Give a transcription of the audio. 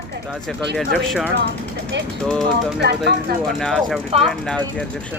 તો આ છે કલ્યાણ જંકશન, તો તમને બતાવી દીધું. અને આ છે આપણી ટ્રેન, અત્યારે જંકશન.